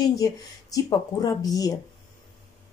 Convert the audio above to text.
Типа курабье.